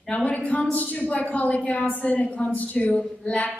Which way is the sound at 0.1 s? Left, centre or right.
Left.